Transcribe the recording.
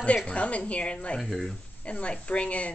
They're coming here and like I hear you. And like bringing.